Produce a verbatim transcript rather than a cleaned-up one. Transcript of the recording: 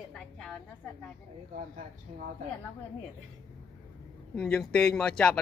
ដាច់ច្រើនទៅសិតដាច់ អីគាត់ថាឆ្ងល់តែ នេះឥឡូវវានេះ យើងទាញមកចាប់។